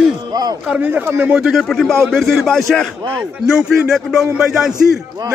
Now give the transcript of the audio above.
Xar mi nga xam ne moo jógee Petit Mbao, bergerie Baye Cheikh, ñëw fii nekk doomu Mbaye Diagne Siir.